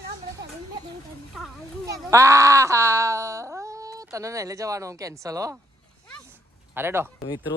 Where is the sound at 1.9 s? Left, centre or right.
Centre.